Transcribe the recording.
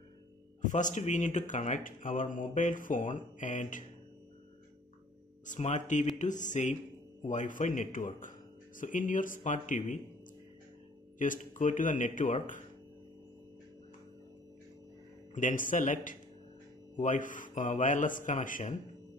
First we need to connect our mobile phone and Smart TV to same Wi-Fi network. So in your Smart TV, just go to the network, then select wireless connection.